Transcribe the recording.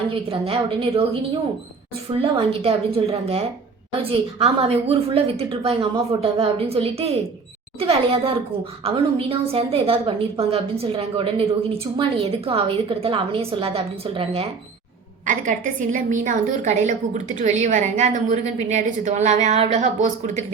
வாங்கி வைக்கிறாங்க. உடனே ரோஹிணியும் ஃபுல்லாக வாங்கிட்டேன் அப்படின்னு சொல்கிறாங்க. மனோஜ் ஆமாம் அவன் ஊர் ஃபுல்லாக வித்துட்டு இருப்பான் எங்கள் அம்மா ஃபோட்டோவை அப்படின்னு சொல்லிட்டு முத்து வேலையாக தான் இருக்கும், அவனும் மீனாவும் சேர்ந்து ஏதாவது பண்ணியிருப்பாங்க அப்படின்னு சொல்கிறாங்க. உடனே ரோஹிணி சும்மா நீ எதுக்கும் அவன் எதுக்கு எடுத்தாலும் அவனே சொல்லாத அப்படின்னு சொல்கிறாங்க. அதுக்கு அடுத்த சீனில் மீனா வந்து ஒரு கடையில் பூ கொடுத்துட்டு வெளியே வராங்க. அந்த முருகன் பின்னாடி சுற்றுவான்ல, அவன் அழகாக போஸ் கொடுத்துட்டு.